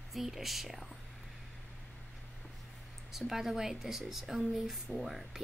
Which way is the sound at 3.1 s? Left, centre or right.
Centre.